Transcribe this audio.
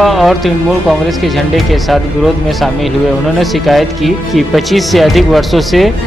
और तृणमूल कांग्रेस के झंडे के साथ विरोध में शामिल हुए। उन्होंने शिकायत की कि 25 से अधिक वर्षों से